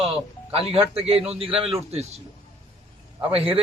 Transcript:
কালীঘাট থেকে নন্দীগ্রামে লড়তে এসেছিল, আবার হেরে।